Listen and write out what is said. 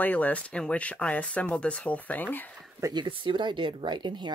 Playlist in which I assembled this whole thing, but you can see what I did right in here.